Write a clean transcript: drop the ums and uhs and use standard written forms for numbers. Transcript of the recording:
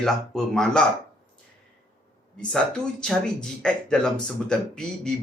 Pemalar. Di satu, cari GX dalam sebutan P di.